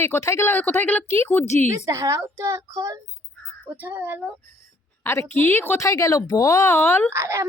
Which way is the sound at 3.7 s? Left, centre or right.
Right.